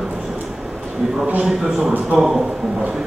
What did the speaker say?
Mi propósito es sobre todo compartir.